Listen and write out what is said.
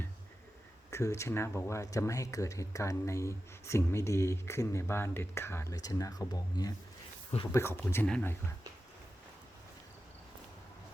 คือชนะบอกว่าจะไม่ให้เกิดเหตุการณ์ในสิ่งไม่ดีขึ้นในบ้านเด็ดขาดเลยชนะเขาบอกเงี้ย ผมไปขอบคุณชนะหน่อยก่อน